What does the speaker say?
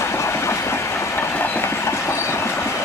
(no speech)